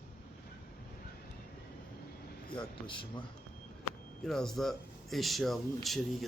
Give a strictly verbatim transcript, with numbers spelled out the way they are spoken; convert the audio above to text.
Yaklaşımı. Biraz da eşya alın, içeriği.